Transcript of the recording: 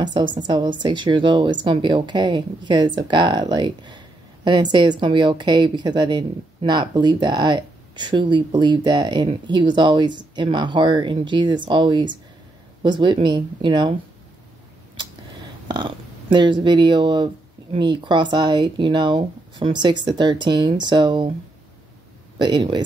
Myself since I was 6 years old, it's going to be okay because of God. Like, I didn't say it's going to be okay because I didn't not believe that. I truly believed that, and he was always in my heart, and Jesus always was with me, you know. There's a video of me cross-eyed, you know, from 6 to 13. So, but anyways.